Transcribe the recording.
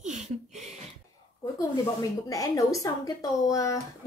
Cuối cùng thì bọn mình cũng đã nấu xong cái tô.